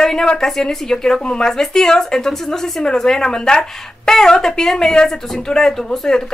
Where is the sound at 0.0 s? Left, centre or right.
Centre.